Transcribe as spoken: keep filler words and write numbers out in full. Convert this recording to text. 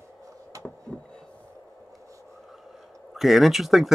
Okay, an interesting thing.